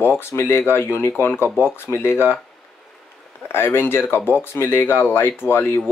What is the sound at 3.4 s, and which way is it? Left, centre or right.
Speech, left.